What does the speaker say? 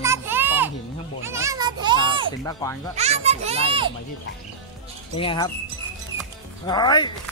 กองหินข้างบน ศิลปากรก็ ไล่ลงไปที่ฐาน เป็นไงครับ เฮ้ย